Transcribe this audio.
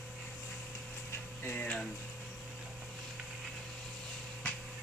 And.